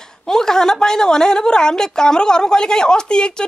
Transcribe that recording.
म खान पाइनँ भने होइन, बरु हामीले हाम्रो घरमा कहिले काहीँ अस्ति एकचोटि।